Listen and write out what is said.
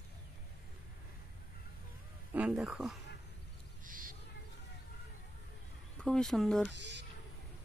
দেখো খুবই সুন্দর।